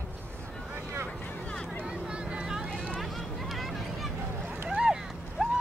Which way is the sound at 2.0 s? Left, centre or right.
Centre.